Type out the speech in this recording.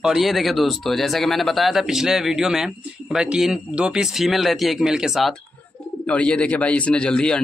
और ये देखें दोस्तों, जैसा कि मैंने बताया था पिछले वीडियो में भाई 2 पीस फीमेल रहती है एक मेल के साथ। और ये देखें भाई इसने जल्दी ही।